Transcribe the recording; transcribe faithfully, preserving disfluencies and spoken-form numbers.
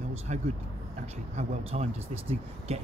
Mills, how good, actually, how well timed is this to get